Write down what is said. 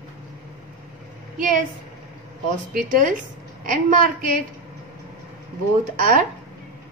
Yes, hospitals and market both are.